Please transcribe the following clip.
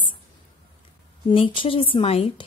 Nature is might.